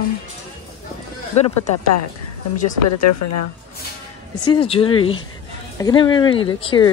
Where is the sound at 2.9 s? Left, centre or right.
Left.